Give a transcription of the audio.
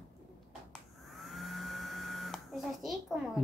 Es así como.